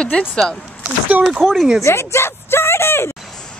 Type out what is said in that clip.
Did some. It's still recording it. It just started!